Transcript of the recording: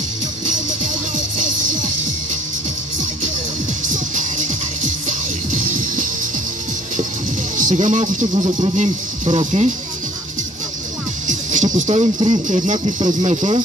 Сега малко ще го затрудним Роки. Ще поставим три еднакви предмета.